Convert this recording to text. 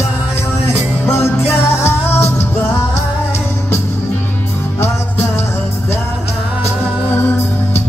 Tayo'y magkaakbay at dahan-dahan.